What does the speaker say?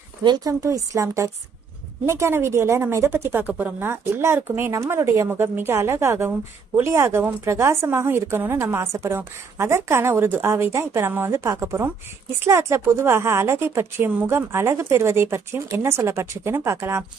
Welcome to Islam Talks. இன்னைக்கான வீடியோவில் நம்ம எதை பற்றி பார்க்க போகிறோம்னா, எல்லாருக்குமே நம்மளுடைய முகம் மிக அழகாகவும் ஒளியாகவும் பிரகாசமாகவும் இருக்கணும்னு நம்ம ஆசைப்படுவோம். அதற்கான ஒரு துஆவை தான் இப்போ நம்ம வந்து பார்க்க போகிறோம். இஸ்லாத்தில் பொதுவாக அழகை பற்றியும் முகம் அழகு பெறுவதை பற்றியும் என்ன சொல்லப்பட்டிருக்குன்னு பார்க்கலாம்.